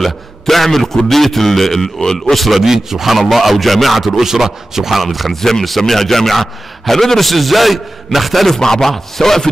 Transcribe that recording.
تعمل كلية الأسرة دي سبحان الله، أو جامعة الأسرة سبحان الله، نسميها جامعة. هندرس إزاي نختلف مع بعض سواء في.